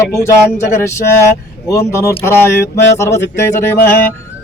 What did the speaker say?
పూజాంచ కరిష్యే. ఓం ధనుర్ధరాయ విద్మహే సర్వసిద్ధై చ ధీమహి.